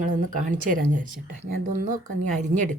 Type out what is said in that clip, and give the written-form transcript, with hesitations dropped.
നിങ്ങളൊന്ന് കാണിച്ചു തരാൻ വിചാരിച്ചിട്ടാ. ഞാൻ ഇതൊന്നൊക്കെ നീ അരിഞ്ഞെടുക്കും.